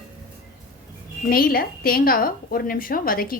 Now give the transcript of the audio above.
நெய்யில் தேங்காவை ஒரு நிமிஷம் வதக்கி.